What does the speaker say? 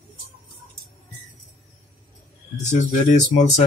This is very small.